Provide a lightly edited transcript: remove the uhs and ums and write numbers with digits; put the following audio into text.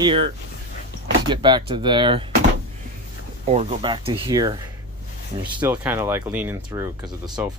Here to get back to there, or go back to here, and you're still kind of like leaning through because of the sofa.